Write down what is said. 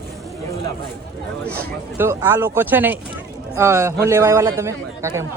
તો આ લોકો છે ને, હું લેવા આવેલા તમે કાકા એમ?